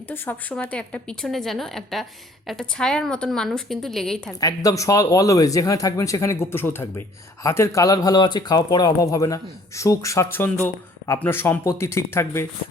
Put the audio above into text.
সব সময়তে একটা পিছনে যেন একটা একটা ছায়ার মতন মানুষ কিন্তু লেগেই থাকবে। একদম অলওয়েজ যেখানে থাকবেন সেখানে গুপ্ত শত্রু থাকবে। হাতের কালার ভালো আছে, খাওয়া পড়া অভাব হবে না, সুখ স্বাচ্ছন্দ্য, আপনার সম্পত্তি ঠিক থাকবে।